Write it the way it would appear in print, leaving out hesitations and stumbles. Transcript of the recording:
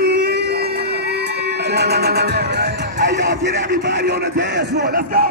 Hey, y'all, get everybody on the dance floor. Let's go.